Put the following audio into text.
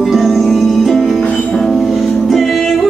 Đây.